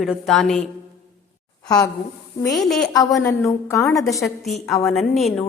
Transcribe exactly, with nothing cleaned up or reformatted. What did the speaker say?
ಬಿಡುತ್ತಾನೆ. ಹಾಗೂ ಮೇಲೆ ಅವನನ್ನು ಕಾಣದ ಶಕ್ತಿ ಅವನನ್ನೇ.